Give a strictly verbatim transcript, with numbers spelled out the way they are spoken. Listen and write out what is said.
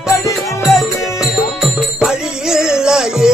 வழி இல்லையே, வழி இல்லையே.